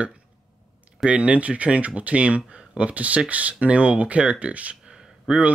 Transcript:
Create an interchangeable team of up to 6 nameable characters. Re-released.